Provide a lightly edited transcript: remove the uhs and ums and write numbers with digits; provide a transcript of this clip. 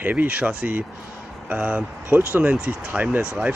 Heavy Chassis. Polster nennt sich Timeless, Reifen.